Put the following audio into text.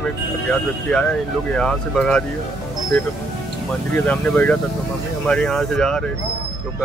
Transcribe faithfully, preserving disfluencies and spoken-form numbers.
एक अज्ञात व्यक्ति आया, इन लोग यहाँ से भगा दिया। फिर मंदिर के सामने बैठा था तो मम्मी हमारे यहाँ से जा रहे थे तो।